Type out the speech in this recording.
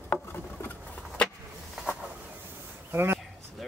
I don't know. So there.